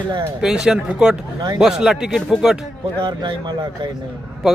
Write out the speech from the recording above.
Pension फुकट, बसला ticket फुकट. पगार नाही मला, काही नाही.